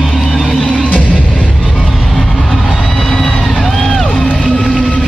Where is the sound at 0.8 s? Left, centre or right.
Left.